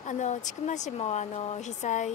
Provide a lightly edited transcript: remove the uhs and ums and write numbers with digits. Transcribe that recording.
千曲市も被災。